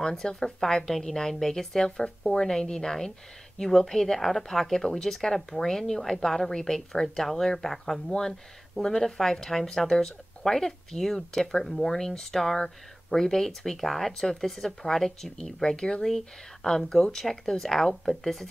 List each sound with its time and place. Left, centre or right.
0.0 s speech: centre